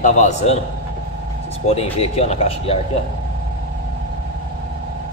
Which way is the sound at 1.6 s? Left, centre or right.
Left.